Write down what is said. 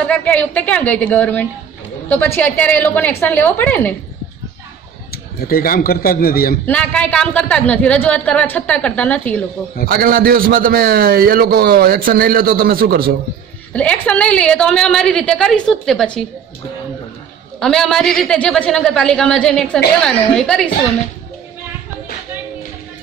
સરકાર ક્યાં, એ વખતે ક્યાં ગઈ હતી ગવર્મેન્ટ? તો પછી અત્યારે એ લોકોને એક્શન લેવો પડે ને. કંઈ કામ કરતા જ નથી એમ? ના, કાંઈ કામ કરતા જ નથી. રજૂઆત કરવા છતાં કરતા નથી એ લોકો. આગળના દિવસમાં તમે એ લોકો એક્શન નહીં લે તો તમે શું કરશો? એટલે એક્શન નહીં લઈએ તો અમે અમારી રીતે કરીશું જ તે. પછી અમે અમારી રીતે જે પછી નગરપાલિકામાં જઈને એક્શન લેવાનું હોય એ કરીશું અમે.